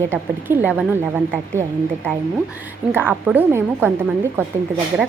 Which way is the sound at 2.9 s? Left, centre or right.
Centre.